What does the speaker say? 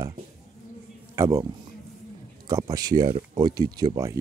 এবং কাপাসিয়ার ঐতিহ্যবাহী।